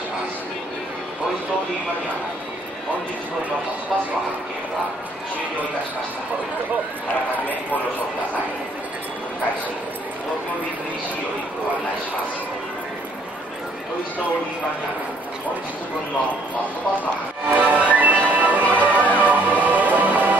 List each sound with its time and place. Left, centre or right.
17.6 s music: right